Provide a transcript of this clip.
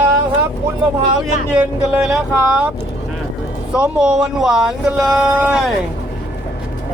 ครับวุ้นมะพร้าวเย็นๆกันเลยนะครับ ส้มโอหวานๆกันเลย